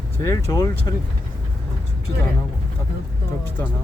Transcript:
제일 좋을 철이 춥지도 안 하고 덥지도 안 하고.